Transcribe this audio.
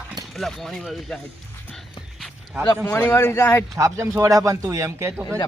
પેલા પાણી વાળું જાય. પેલા પાણી વાળું જાય. થાપ જેમ સોડે પણ તું એમ કે તો. એટલે.